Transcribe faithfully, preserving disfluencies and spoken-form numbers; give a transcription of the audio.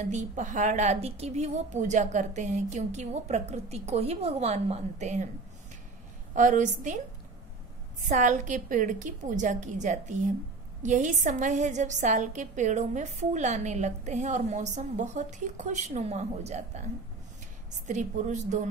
नदी, पहाड़ आदि की भी वो पूजा करते हैं, क्योंकि वो प्रकृति को ही भगवान मानते हैं। और उस दिन साल के पेड़ की पूजा की जाती है। यही समय है जब साल के पेड़ों में फूल आने लगते हैं और मौसम बहुत ही खुशनुमा हो जाता है। स्त्री पुरुष दोनों।